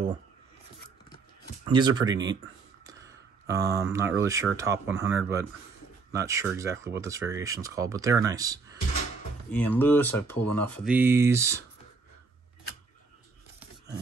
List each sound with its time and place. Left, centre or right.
1.6 s speech: centre
9.5 s speech: centre
10.9 s speech: centre